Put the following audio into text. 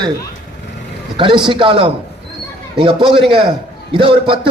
கடைசி காலம் நீங்க போகிறீங்க. இதை ஒரு 10.